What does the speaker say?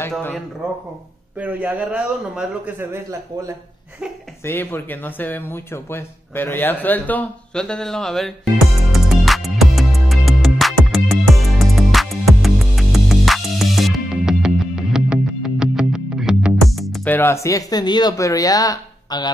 Todo bien rojo. Pero ya agarrado, nomás lo que se ve es la cola. Sí, porque no se ve mucho, pues. Pero ya suelto, suéltatelo, a ver. Pero así extendido, pero ya agarrado.